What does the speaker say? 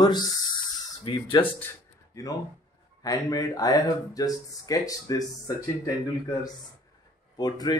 We've just, handmade. I have just sketched this Sachin Tendulkar's portrait.